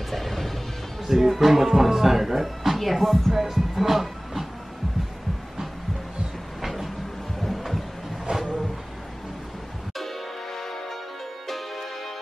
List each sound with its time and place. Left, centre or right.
0.1 s music: centre
1.0 s speech: centre
3.3 s music: centre
6.6 s vehicle: centre
7.4 s a sound: centre
8.3 s music: centre
9.9 s music: centre